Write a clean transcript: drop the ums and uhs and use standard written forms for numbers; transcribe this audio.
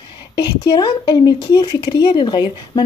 احترام الملكية الفكرية للغير. من.